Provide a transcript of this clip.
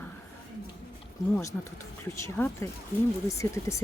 Можна тут включати і будуть світитися.